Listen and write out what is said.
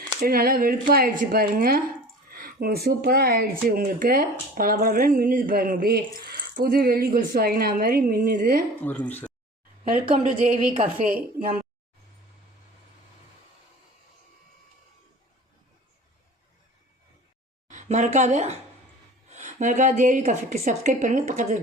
இது நல்லா வெளுப்பாக ஆயிடுச்சு பாருங்கள். உங்களுக்கு சூப்பராக ஆயிடுச்சு. உங்களுக்கு பளபளபளன்னு மின்னுது பாருங்கள். அப்படியே புது வெள்ளி கொலுசு வாங்கின மாதிரி மின்னுது. ஒரு நிமிஷம். Welcome to Devi cafe. மறக்காத மறக்காத தேவி கஃபேக்கு சப்ஸ்கிரைப் பண்ணுங்கள். பக்கத்தில்.